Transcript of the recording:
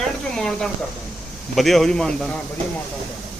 65 چوں مانتان کر داں گے۔ ودھیا ہو جو مانتان؟ ہاں، ودھیا مانتان کر داں گے۔